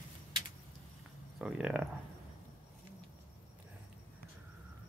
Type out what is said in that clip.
So yeah.